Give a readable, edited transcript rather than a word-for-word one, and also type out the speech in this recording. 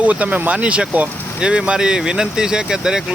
એવું તમે માની શકો એવી મારી વિનંતી છે કે દરેક.